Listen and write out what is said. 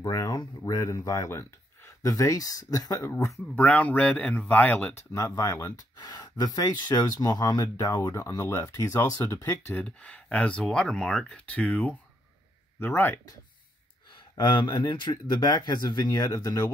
Brown, red, and violet. The vase, brown, red, and violet, not violent. The face shows Mohammed Daoud on the left. He's also depicted as a watermark to the right. The back has a vignette of the noble